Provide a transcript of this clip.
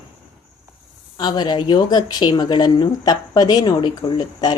ಅವರ ಯೋಗಕ್ಷೇಮಗಳನ್ನು ತಪ್ಪದೇ ನೋಡಿಕೊಳ್ಳುತ್ತಾರೆ.